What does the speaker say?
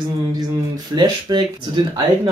Diesen Flashback zu den alten.